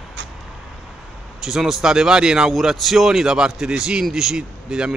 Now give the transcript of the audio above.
Ci sono state varie inaugurazioni da parte dei sindaci, degli